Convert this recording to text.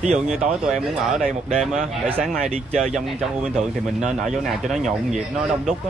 Ví dụ như tối tụi em muốn ở đây một đêm á, để sáng mai đi chơi trong U Minh Thượng thì mình nên ở chỗ nào cho nó nhộn nhịp, nó đông đúc á.